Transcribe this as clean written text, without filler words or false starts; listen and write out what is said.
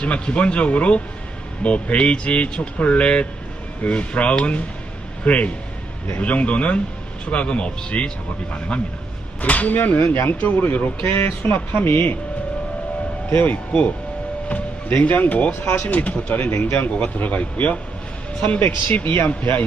하지만 기본적으로 뭐 베이지, 초콜릿, 그 브라운, 그레이 이 정도는 추가금 없이 작업이 가능합니다. 그리고 후면은 양쪽으로 이렇게 수납함이 되어 있고, 냉장고 40리터짜리 냉장고가 들어가 있고요. 312A.